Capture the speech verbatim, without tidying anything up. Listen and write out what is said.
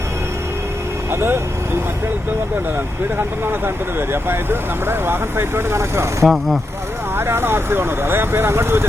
അത് ഈ മറ്റേ ഇത് മാത്രമല്ല, സ്പീഡ് ഹണ്ടർ എന്നാണ് സാധനത്തിന്റെ പേര്. അപ്പൊ ഇത് നമ്മുടെ വാഹൻ സൈറ്റുമായിട്ട് കണക്റ്റാണ്. ആ ആ അപ്പൊ അത് ആരാണ് R C owner? അത് ഞാൻ പേര് അങ്ങോട്ട് ചോദിച്ചത്.